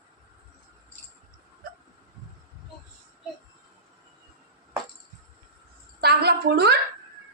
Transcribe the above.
टाकला फोडून.